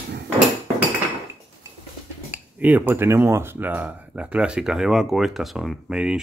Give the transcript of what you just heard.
Y después tenemos las clásicas de Bahco, estas son Made in